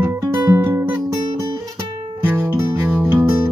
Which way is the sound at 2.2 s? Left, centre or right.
Right.